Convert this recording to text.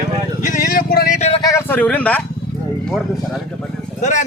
ಇದು ಕೂಡ neat ಇರಕ್ಕಾಗಲ್ಲ sir ಇವರಿಂದ. ನೋಡ್ತೀವಿ ಸರ್, ಅದಕ್ಕೆ ಬಂದಿನಿ ಸರ್. ಸರ್.